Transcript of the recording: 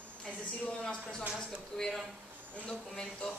Es decir, hubo más personas que obtuvieron un documento.